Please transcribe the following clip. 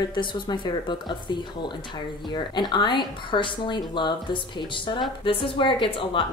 This was my favorite book of the whole entire year, and I personally love this page setup. This is where it gets a lot